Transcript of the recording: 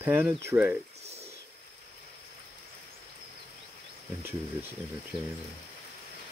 Penetrates into this inner chamber.